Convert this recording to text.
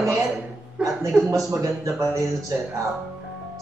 At naging mas maganda pa yung setup.